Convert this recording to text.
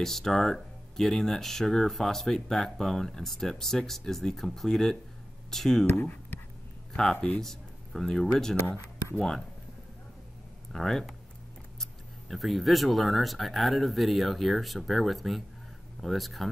They start getting that sugar phosphate backbone, and step 6 is the completed 2 copies from the original 1. All right? And for you visual learners, I added a video here, so bear with me while this comes.